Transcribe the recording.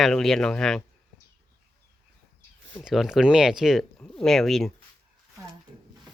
โรงเรียนหนองหาง ส่วนคุณแม่ชื่อแม่วิน ค่ะ